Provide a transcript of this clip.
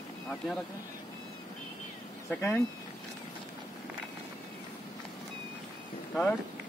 हाथ यहाँ रखें। Second, third.